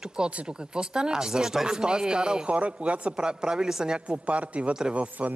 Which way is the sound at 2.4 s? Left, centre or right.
Right.